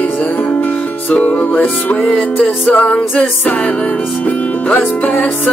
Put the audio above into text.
So let's wait the songs of silence as pass.